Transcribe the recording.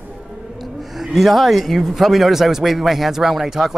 You know how you probably noticed I was waving my hands around when I talk.